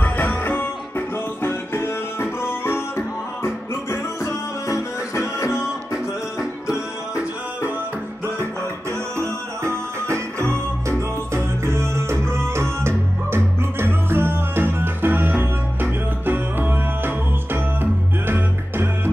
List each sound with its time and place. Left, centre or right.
0.0 s music: left
9.2 s music: right